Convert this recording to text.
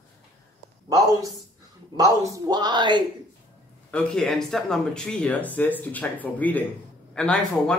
Bounce! Bounce, why? Okay, and step number 3 here says to check for breeding. And I, for one,